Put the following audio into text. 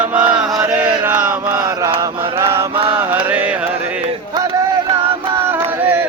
Hare Rama Rama Rama Hare Hare. Hare Rama Hare.